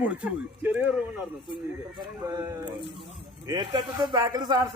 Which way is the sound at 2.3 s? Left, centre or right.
Centre.